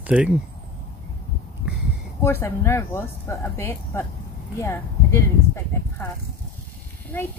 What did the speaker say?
Thing. Of course, I'm nervous, but a bit, but yeah, I didn't expect I passed. And I